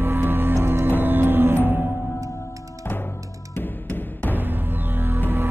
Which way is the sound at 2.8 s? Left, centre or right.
Left.